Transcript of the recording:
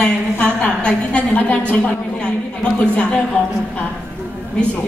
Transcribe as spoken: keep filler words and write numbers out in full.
รงนะคะตราบใดที่ท่านยัง อาจารย์สมบัติเมธานีนี่เป็นพรีเซนเตอร์ของ ค่ะ มิส